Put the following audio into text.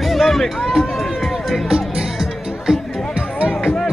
Stomach.